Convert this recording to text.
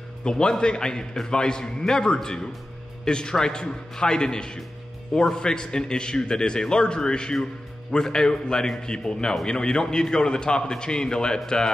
The one thing I advise you never do is try to hide an issue or fix an issue that is a larger issue without letting people know. You know, you don't need to go to the top of the chain to let